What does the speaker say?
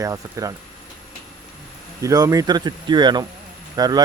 പ്രയാസത്തിലാണ്. Kilometre ചുറ്റി വേണം.